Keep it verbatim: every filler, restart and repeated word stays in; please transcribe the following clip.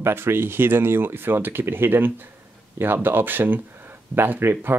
Battery hidden, you, if you want to keep it hidden, you have the option. Battery.